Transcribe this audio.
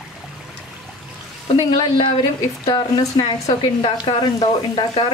അപ്പോൾ നിങ്ങളെല്ലാവരും ഇഫ്താറിന് സ്നാക്സൊക്കെ ഉണ്ടാക്കാറുണ്ടോ?